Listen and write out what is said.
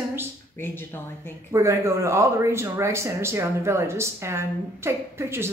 Centers? Regional, I think. We're going to go to all the regional rec centers here on the villages and take pictures.